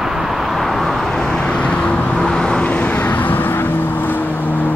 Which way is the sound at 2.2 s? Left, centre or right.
Centre.